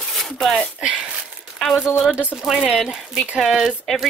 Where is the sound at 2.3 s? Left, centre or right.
Centre.